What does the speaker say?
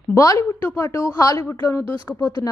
బాలీవుడ్తో పాటు హాలీవుడ్లోనూ దూసుకుపోతున్న.